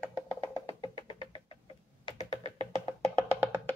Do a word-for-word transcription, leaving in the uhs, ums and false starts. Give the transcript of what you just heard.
(no speech)